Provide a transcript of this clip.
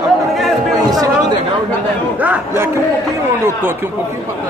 Foi em cima do degrau de E aqui um pouquinho onde eu tô, aqui um pouquinho para trás.